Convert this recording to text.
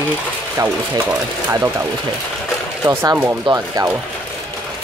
救護車過嚟，太多救護車。座山冇咁多人救。